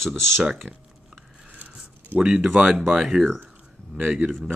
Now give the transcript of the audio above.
To the second. What are you dividing by here? Negative